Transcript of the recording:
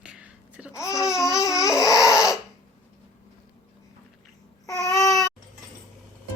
Tidak.